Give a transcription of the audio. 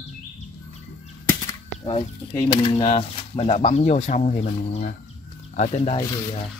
Rồi khi mình đã bấm vô xong thì mình ở trên đây thì.